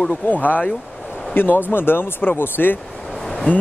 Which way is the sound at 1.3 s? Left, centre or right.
Left.